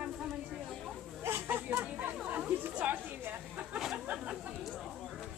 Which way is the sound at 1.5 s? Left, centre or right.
Right.